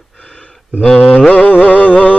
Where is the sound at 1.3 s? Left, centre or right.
Left.